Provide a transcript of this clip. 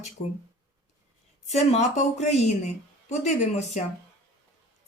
Це мапа України. Подивимося.